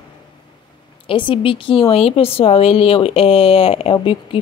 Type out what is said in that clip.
Esse biquinho aí, pessoal, ele é o bico que